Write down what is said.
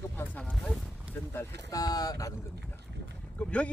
급한 상황을 전달했다라는 겁니다. 그럼 여기.